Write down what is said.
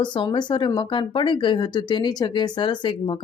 સોમેશ્વરે મકાન પડી ગયું હતું, તેની જગ્યાએ સરસ એક મકાન.